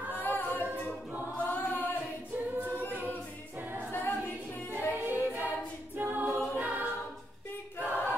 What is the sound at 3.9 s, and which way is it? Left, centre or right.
A capella, left.